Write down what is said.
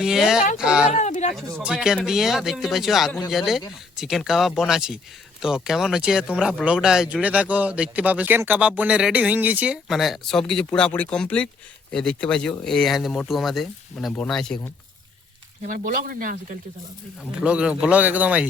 দিয়ে আর চিকেন দিয়ে দেখতে পাচ্ছ আগুন জ্বালে চিকেন কাবাব বানাচ্ছি। তো কেমন হচ্ছে তোমরা ব্লগটা জুড়ে থাকো, দেখতে পাবে। চিকেন কাবাব বনে রেডি হয়ে গেছে, মানে সবকিছু পুরাপুরি কমপ্লিট। এই দেখতে পাচ্ছ এই এখানে মোটু আমাদের মানে বোনা আছে এখন। এবার ব্লগ না আসি কালকে। ব্লগ একদম।